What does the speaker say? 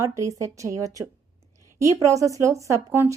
Reset చేయవచ్చు. ఈ ప్రాసెస్లో సబ్ కాన్షియస్.